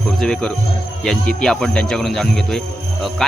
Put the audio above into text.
खोर्जुवेकर यांची, ती आपण त्यांच्याकडून जाणून घेतोय. काय?